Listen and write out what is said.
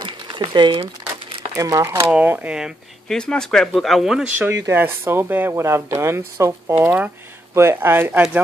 Today in my haul, and here's my scrapbook. I want to show you guys so bad what I've done so far, but I